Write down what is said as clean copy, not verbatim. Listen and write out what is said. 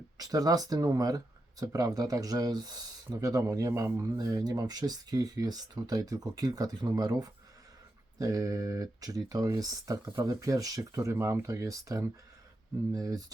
14 numer, co prawda, także no wiadomo, nie mam wszystkich, jest tutaj tylko kilka tych numerów. Czyli to jest tak naprawdę pierwszy, który mam, to jest ten z